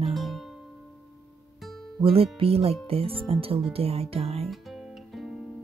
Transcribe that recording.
Will it be like this until the day I die?